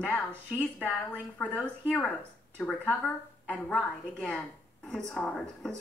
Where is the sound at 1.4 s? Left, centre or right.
Centre.